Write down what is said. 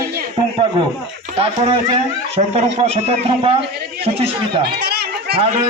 টুম্পা গোপ। তারপর রয়েছে শতরূপা সুচিস্মিতা। থার্ড।